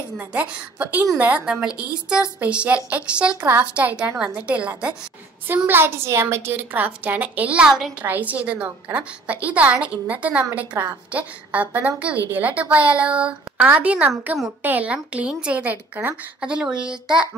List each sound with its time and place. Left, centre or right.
0.3 s a woman's voice: centre
1.5 s a woman's voice: centre
3.3 s speech: right
3.7 s a woman's voice: centre
5.7 s a woman's voice: right
6.7 s speech: right
8.0 s a woman's voice: right
16.3 s a woman's voice: centre